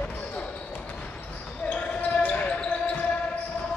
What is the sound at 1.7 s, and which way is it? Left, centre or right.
Basketball bounce, left.